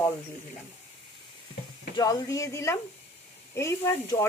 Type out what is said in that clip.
জল দিয়ে দিলাম, জল দিয়ে দিলাম। এইবার জল।